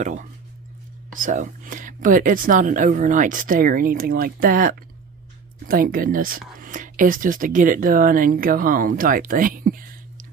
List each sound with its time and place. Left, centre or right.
0.0 s speech: right